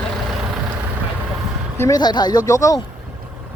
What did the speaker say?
พี่ไม่ถ่ายยกยกเอ้า